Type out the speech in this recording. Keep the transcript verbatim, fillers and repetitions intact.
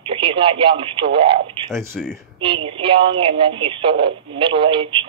He's not young throughout. I see. He's young, and then he's sort of middle-aged.